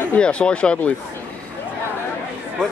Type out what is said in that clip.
Yeah, so why should I believe?